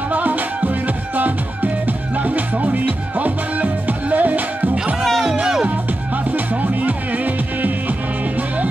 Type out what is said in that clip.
کوئی رستہ روکے لک سوہنی، او بلے بلے توں پھڑ میرا ہتھ سوہنیے۔